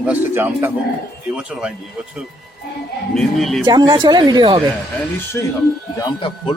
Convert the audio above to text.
গাছটা জামটা হোক, এবছর হয়নি, এবছর মেনলি জাম গাছ হলে ভিডিও হবে। হ্যাঁ, নিশ্চয়ই হবে। জামটা।